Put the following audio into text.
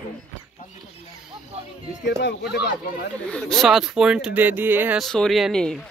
7 point दे दिए हैं सूर्य ने।